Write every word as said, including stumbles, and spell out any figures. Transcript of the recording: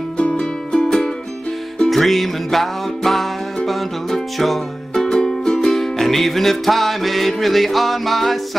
Dreaming about my bundle of joy. And even if time ain't really on my side.